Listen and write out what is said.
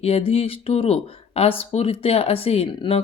यधिष्ठिरू आस्फुरिता असे.